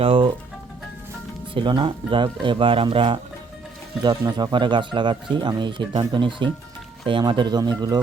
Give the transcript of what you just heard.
ছিল না। যাই হোক, এবার আমরা যত্ন সহকারে গাছ লাগাচ্ছি, আমি সিদ্ধান্ত নিচ্ছি। এই আমাদের জমিগুলো।